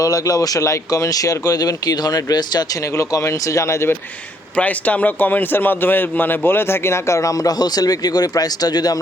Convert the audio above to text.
লাগলে অবশ্যই like, comment, share করে দেবেন। কী ধরনের ড্রেস চাচ্ছেন এগুলো কমেন্টসে জানিয়ে দেবেন। প্রাইসটা আমরা কমেন্টসের মাধ্যমে মানে বলে থাকি না, কারণ আমরা হোলসেল বিক্রি করি। প্রাইসটা যদি আমরা